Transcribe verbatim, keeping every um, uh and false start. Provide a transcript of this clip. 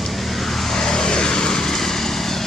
(no speech)